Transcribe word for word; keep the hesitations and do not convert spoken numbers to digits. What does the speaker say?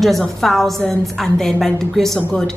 Hundreds of thousands, and then by the grace of God,